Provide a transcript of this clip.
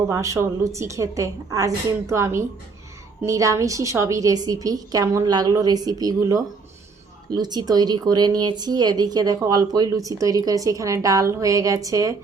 বাসো লুচি খেতে। আজ কিন্তু আমি নিরামিষই সবই রেসিপি। কেমন লাগলো রেসিপিগুলো? লুচি তৈরি করে নিয়েছি। এদিকে দেখো অল্পই লুচি তৈরি করেছি। এখানে ডাল হয়ে গেছে।